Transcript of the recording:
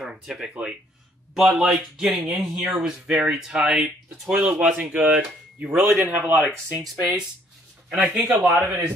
Typically. But like getting in here was very tight. The toilet wasn't good. You really didn't have a lot of sink space. And I think a lot of it is